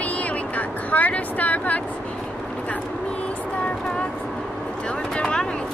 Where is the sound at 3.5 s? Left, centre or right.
Centre.